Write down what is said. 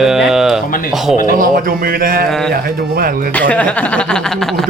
อ เพราะมันหนึ่ง โอ้โห ต้องลองมาดูมือนะฮะ อยากให้ดูมากเลยตอนนี้ดู